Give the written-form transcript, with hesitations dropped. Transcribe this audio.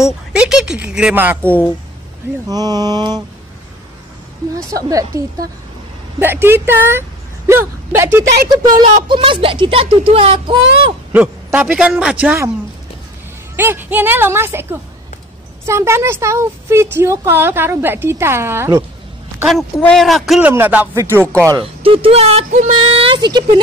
Iki kirim aku. Masuk Mbak Dita. Mbak Dita. Loh, Mbak Dita iku boloku, Mas. Mbak Dita dudu aku. Loh, tapi kan wajahmu. Eh, ngene lho, Mas, ego. Sampean wis tau video call karo Mbak Dita? Loh, kan kowe ra gelem nek tak video call. Dudu aku, Mas. Iki bener.